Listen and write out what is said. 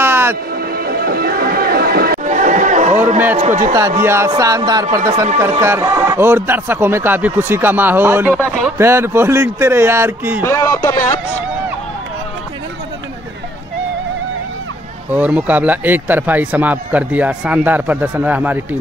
और मैच को जिता दिया शानदार प्रदर्शन कर कर, और दर्शकों में काफी खुशी का माहौल। फैन फॉलोइंग तेरे यार की। और मुकाबला एक तरफा ही समाप्त कर दिया। शानदार प्रदर्शन रहा हमारी टीम।